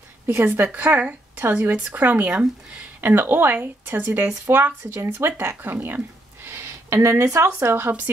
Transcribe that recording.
Because the cur tells you it's chromium, and the oi tells you there's 4 oxygens with that chromium. And then this also helps you.